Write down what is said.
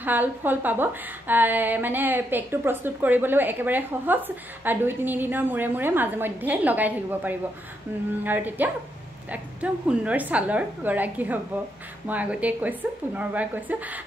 ভাল ফল পাব। মানে পেকটো প্ৰস্তুত কৰিবলৈও একেবাৰে সহজ, 2-3 দিনৰ মূৰে মূৰে মাজে মধ্যে লগাই থাকিব পাৰিব আৰু তেতিয়া একদম সুন্দৰ ছালৰ গৰাকী হ'ব। মই আগতেই কৈছোঁ, পুনৰবাৰ কৈছোঁ।